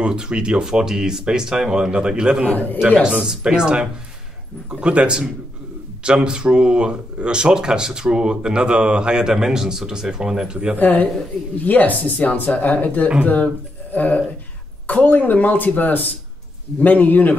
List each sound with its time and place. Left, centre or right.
0.0 s speech: centre
2.4 s speech: left
3.0 s speech: centre
10.8 s speech: left